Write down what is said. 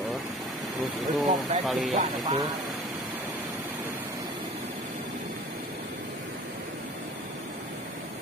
Terus itu kali yang itu.